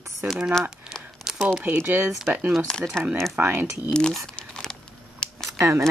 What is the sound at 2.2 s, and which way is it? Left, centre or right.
Speech, right.